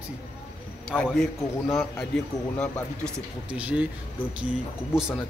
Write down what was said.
Ah ouais. Adie corona, adie corona, babi to se protéger. Donc kobosana.